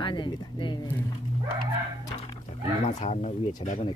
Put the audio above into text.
안 됩니다. 네. 자, 궁금한 사항은 위에 전화번호.